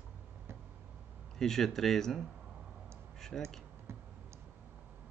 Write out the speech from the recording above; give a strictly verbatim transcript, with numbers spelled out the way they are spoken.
Rei G três, né? Cheque.